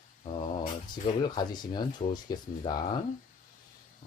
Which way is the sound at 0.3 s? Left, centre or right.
Left.